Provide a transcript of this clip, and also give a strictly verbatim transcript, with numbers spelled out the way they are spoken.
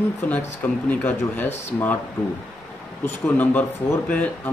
Infinix company का जो है स्मार्ट टू, उसको नंबर फोर पे।